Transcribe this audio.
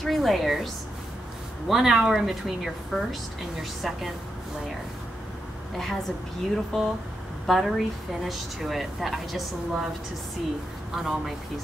Three layers, 1 hour in between your first and your second layer. It has a beautiful buttery finish to it that I just love to see on all my pieces.